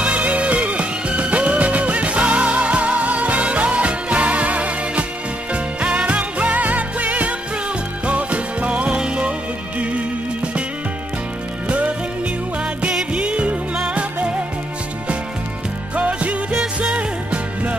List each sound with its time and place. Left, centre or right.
0.0 s music: right
11.6 s music: right
13.1 s music: right
16.0 s music: right